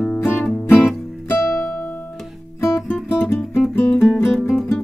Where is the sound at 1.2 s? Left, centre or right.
Left.